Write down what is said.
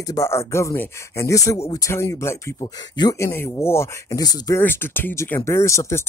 By our government. And this is what we're telling you, black people. You're in a war, and this is very strategic and very sophisticated.